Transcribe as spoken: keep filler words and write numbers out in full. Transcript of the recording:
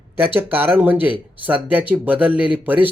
त्याचे कारण म्हणजे सध्याची बदललेली परिस्थिती.